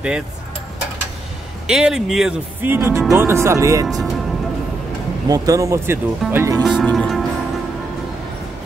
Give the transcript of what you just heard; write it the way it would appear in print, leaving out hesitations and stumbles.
Ele mesmo, filho de Dona Salete, montando o amortecedor. Olha isso, menina.